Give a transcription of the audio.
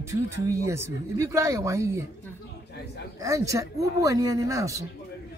2 2 years o, ebi koraa yɛ one year. Ɛnkyɛ wobu w'ani ani na aso.